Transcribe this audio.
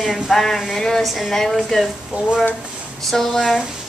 Environmentalists, and they would go for solar.